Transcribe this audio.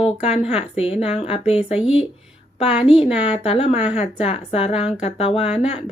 kaṇhasenaṃ apesayi, pāṇinā talamāhacca saraṃ katvāna